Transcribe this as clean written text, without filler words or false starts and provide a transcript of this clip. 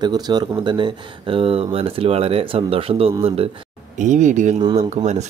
കുറിച്ച് ഓർക്കുമ്പോൾ തന്നെ മനസ്സിൽ വളരെ സന്തോഷം തോന്നുന്നുണ്ട്. ഈ വീഡിയോയിൽ നിന്ന് നമുക്ക് മനസ്സിൽ.